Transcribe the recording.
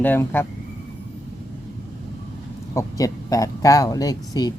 เดิมครับ 6 7 8 9 เลข 4